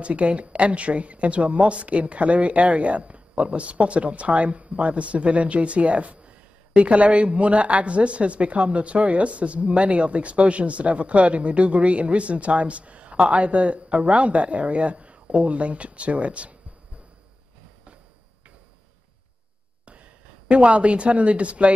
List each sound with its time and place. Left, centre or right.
0.0 s a woman's voice: right
19.8 s speech: right